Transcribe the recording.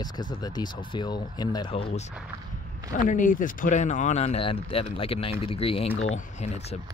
It's because of the diesel fuel inlet hose. Underneath is put on at like a 90-degree angle, and it's a